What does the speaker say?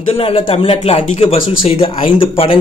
முதல் நாளில் தமிழ்நாட்டில் அதிக வசூல் செய்த 5 படங்கள்.